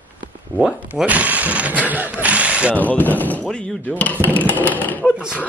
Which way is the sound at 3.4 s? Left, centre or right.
Centre.